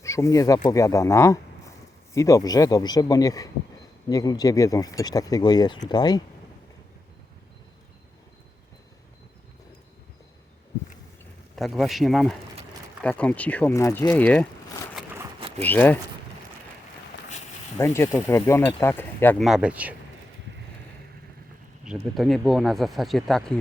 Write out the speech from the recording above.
Szumnie zapowiadana. I dobrze, dobrze, bo niech ludzie wiedzą, że coś takiego jest tutaj. Tak właśnie mam taką cichą nadzieję, że będzie to zrobione tak, jak ma być. Żeby to nie było na zasadzie takiej,